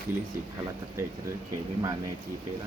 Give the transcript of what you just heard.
girisikharataṭe cantalikkhe vimāne, dīpe